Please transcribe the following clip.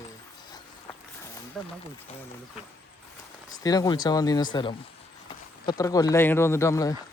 സ്ഥിരം കുളിച്ചാൽ വന്നിരുന്ന സ്ഥലം. ഇപ്പം എത്ര കൊല്ലം ഇങ്ങോട്ട് വന്നിട്ട് നമ്മൾ.